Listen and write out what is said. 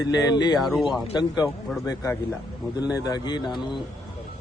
ಜಿಲ್ಲೆಯಲ್ಲಿ ಯಾರೂ ಆತಂಕ ಪಡಬೇಕಾಗಿಲ್ಲ. ಮೊದಲನೇದಾಗಿ ನಾನು